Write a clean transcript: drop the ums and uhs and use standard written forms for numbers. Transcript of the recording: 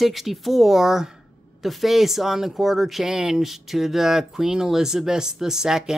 64, the face on the quarter changed to the Queen Elizabeth II.